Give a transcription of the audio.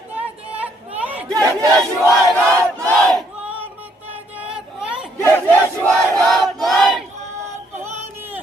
देत नाही. घेतल्याशिवाय राहत नाही. कोण म्हणतंय देत नाही? घेतल्याशिवाय राहत नाही. भवानी.